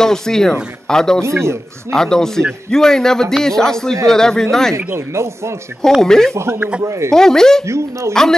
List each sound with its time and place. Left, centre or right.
0.0 s a man's voice: centre
1.2 s speech: right
1.9 s a man's voice: centre
4.9 s speech: right
5.9 s a man's voice: centre
6.3 s speech: right
7.1 s a man's voice: centre
7.6 s speech: right
8.1 s a man's voice: centre